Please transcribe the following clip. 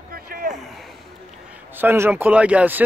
Sayın hocam kolay gelsin.